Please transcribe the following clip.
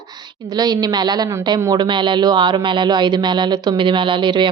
ఇందులో ఇన్ని మేళాలను ఉంటాయి. 3 మేళాలు, 6 మేళాలు, 5 మేళాలు, 9 మేళాలు, 21.